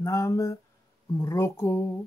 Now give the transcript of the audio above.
Name Morocco.